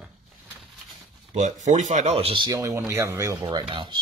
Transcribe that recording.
But $45 is the only one we have available right now.